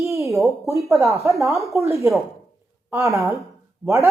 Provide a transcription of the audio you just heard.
குறிப்பதாக நாம் கொள்ளுகிறோம். ஆனால் வட